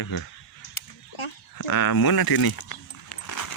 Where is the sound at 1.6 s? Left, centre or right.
Left.